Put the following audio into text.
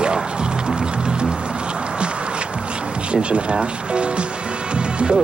Inch and a half.